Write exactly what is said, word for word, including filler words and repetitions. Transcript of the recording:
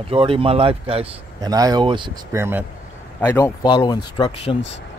Majority of my life, guys, and I always experiment. I don't follow instructions.